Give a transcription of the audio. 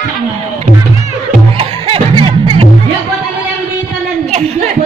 Ya buat anda yang di talian juga.